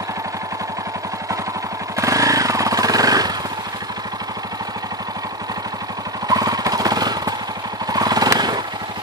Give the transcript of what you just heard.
(no speech)